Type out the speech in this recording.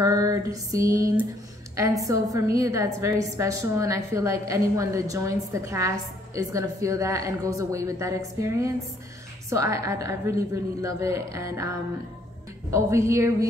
Heard, seen. And so for me, that's very special. And I feel like anyone that joins the cast is gonna feel that and goes away with that experience. So I really, really love it. And over here, we